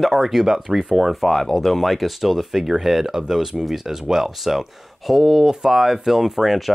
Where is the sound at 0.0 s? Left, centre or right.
Centre.